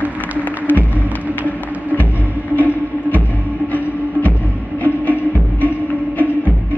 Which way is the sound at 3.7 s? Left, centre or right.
Left.